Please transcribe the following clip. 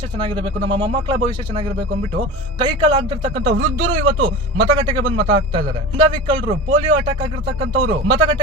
ಚೆನ್ನಾಗಿರ್ಬೇಕು, ನಮ್ಮ ಮೊಮ್ಮಕ್ಕಳ ಭವಿಷ್ಯ ಚೆನ್ನಾಗಿರ್ಬೇಕು ಅಂದ್ಬಿಟ್ಟು ಕೈ ಕಾಲು ಆಗದಿರ್ತಕ್ಕಂಥ ವೃದ್ಧರು ಇವತ್ತು ಮತಗಟ್ಟೆಗೆ ಬಂದು ಮತ ಹಾಕ್ತಾ ಇದ್ದಾರೆ. ಅಂಗವಿಕಲರು, ಪೋಲಿಯೋ ಅಟ್ಯಾಕ್ ಆಗಿರ್ತಕ್ಕಂಥವ್ರು ಮತಗಟ್ಟೆ.